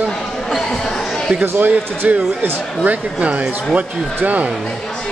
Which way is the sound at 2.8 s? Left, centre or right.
Right.